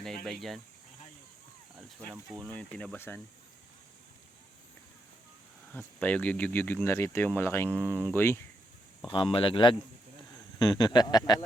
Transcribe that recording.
Binaybay dyan. Halos walang puno yung tinabasan. At payugyug-yugyug na rito yung malaking unggoy. Baka malaglag.